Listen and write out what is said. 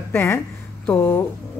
हैं। तो।